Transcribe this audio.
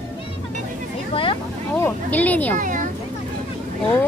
이뻐요? 오, 밀레니엄. 오.